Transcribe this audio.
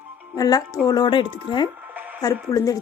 நல்லா தோலோடு எடுத்துக்கிறேன். கருப்பு உளுந்து.